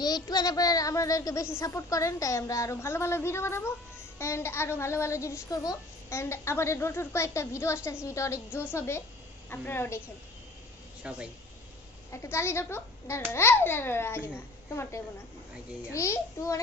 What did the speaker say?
একটু আপনারা আমাদেরকে বেশি সাপোর্ট করেন, তাই আমরা আরো ভালো ভালো ভিডিও বানাবো অ্যান্ড আরো ভালো ভালো জিনিস করবো। অ্যান্ড আমাদের নতুন কয়েকটা ভিডিও আসতেছে, এটা অনেক জোস হবে, আপনারাও দেখেন। সবাই। একটা তালি দাও তো। দাঁড়া দাঁড়া, আগে না, তোমারটা না। আগে। 3 2 1।